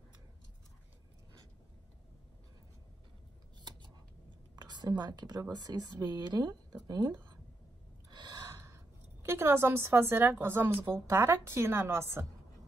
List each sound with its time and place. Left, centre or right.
4.6 s a woman's voice: right
8.1 s gasp: right
8.5 s a sound: right
10.4 s a woman's voice: right